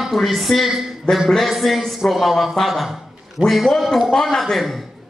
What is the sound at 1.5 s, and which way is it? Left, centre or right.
A man's voice, centre.